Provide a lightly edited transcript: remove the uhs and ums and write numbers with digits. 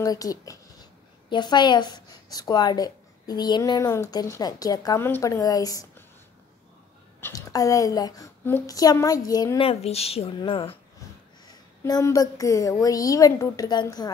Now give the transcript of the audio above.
உங்களுக்கு FIF squad இது என்னன்னு உங்களுக்கு தெரிஞ்சுனா கீழே கமெண்ட் பண்ணுங்கள் கைஸ். அதான் இதில் முக்கியமாக என்ன விஷயம்னா, நமக்கு ஒரு ஈவெண்ட் விட்ருக்காங்க.